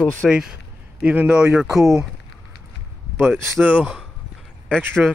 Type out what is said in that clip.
Feel safe, even though you're cool, but still extra